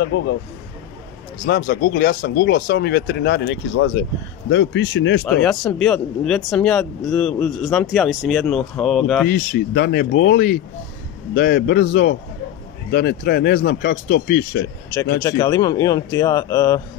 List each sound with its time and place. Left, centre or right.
0.0 s speech: left
1.4 s speech: left
5.2 s speech: centre
9.3 s speech: left
15.2 s a man's voice: centre